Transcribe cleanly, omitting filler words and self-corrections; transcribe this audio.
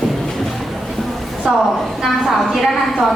2. นางสาวจิรนันท์จร